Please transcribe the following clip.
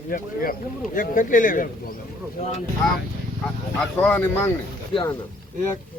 એક કેટલી લેવી? આ 16ની માંગણી. એક.